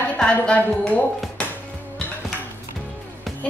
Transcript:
Kita aduk-aduk.